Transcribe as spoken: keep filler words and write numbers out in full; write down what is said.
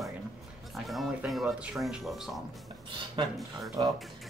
I can only think about the Strangelove song the entire time. Well,